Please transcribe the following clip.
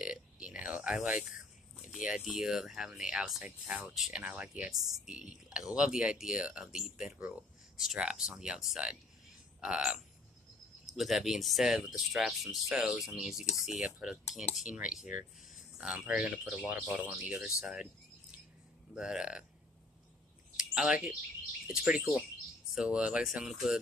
You know, I like the idea of having an outside pouch, and I like I love the idea of the bedroll straps on the outside. With that being said, with the straps themselves, I mean, as you can see, I put a canteen right here. I'm probably going to put a water bottle on the other side, but I like it. It's pretty cool. So, like I said, I'm going to put